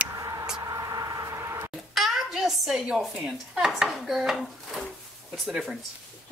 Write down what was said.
I just say you're fantastic, girl. What's the difference?